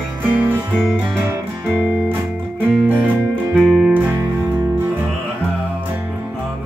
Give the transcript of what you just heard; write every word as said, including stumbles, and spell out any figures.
A house, but not